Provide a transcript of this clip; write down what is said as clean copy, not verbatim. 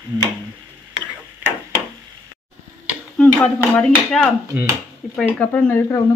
பார்த்துக்கோங்க, வதங்கிச்சா? இப்போ இதுக்கப்புறம் இருக்கிற இன்னும்.